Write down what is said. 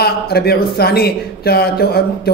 रबीउस्सानी.